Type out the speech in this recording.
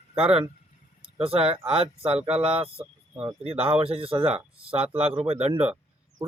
कारण कसं आहे, आज चालकाला किती 10 वर्षाची सजा, 7 लाख रुपये दंड.